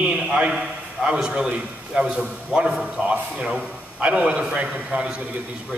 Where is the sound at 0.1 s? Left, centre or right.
Centre.